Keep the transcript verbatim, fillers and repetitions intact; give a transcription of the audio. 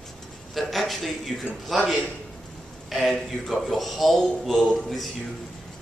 That actually you can plug in and you've got your whole world with you.